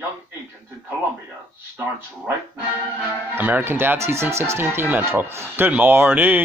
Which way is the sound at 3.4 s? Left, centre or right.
Right.